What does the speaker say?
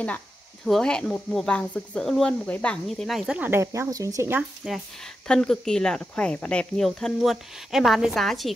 Ạ. Hứa hẹn một mùa vàng rực rỡ luôn, một cái bảng như thế này rất là đẹp nhá cô chú anh chị nhá. Đây này, thân cực kỳ là khỏe và đẹp, nhiều thân luôn. Em bán với giá chỉ